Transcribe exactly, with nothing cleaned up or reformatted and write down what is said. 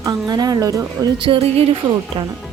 അങ്ങനെയുള്ളൊരു ഒരു ചെറിയൊരു ഫ്രൂട്ടാണ്.